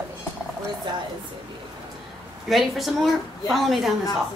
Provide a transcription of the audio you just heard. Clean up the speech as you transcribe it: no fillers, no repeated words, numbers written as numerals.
Where's that in San Diego? You ready for some more? Yes, Follow me down this hall.